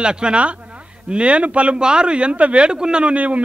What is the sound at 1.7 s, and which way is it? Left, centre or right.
Speech, right.